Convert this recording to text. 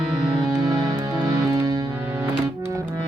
(no speech)